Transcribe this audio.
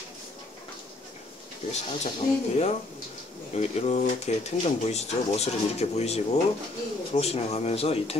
여기 살짝 가볼게요. 여기 이렇게 tendon 보이시죠? Muscle은 이렇게 보이시고 proximal 가면서 이